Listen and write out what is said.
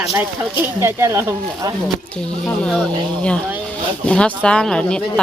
Chị niam hlob Xab lawv niam.